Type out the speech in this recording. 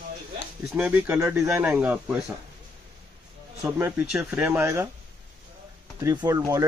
इसमें भी colour design आएगा आपको ऐसा, सब में पीछे फ्रेम आएगा, 3 फोल्ड वॉलेट।